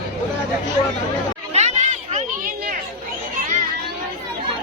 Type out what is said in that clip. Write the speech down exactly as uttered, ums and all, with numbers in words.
না না।